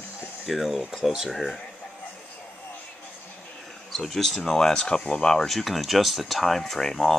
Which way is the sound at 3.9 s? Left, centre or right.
Centre.